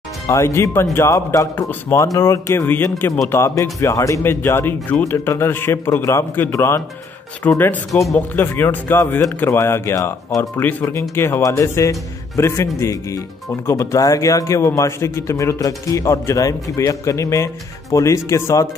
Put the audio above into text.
IG Punjab doctor Usman Anwar के vision के मुताबिक विहाड़ी में जारी youth internship programme के दौरान स्टूडेंट्स को मुख्तलिफ यूनिट्स का विज़िट करवाया गया और पुलिस वर्किंग के हवाले से ब्रीफिंग दी गई। उनको बताया गया कि वो माशरे की तमीर तरक्की और जराइम की बेयकनी में पुलिस के साथ।